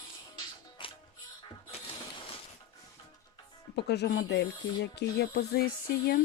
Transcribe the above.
Покажу модельки, які є по Зисі.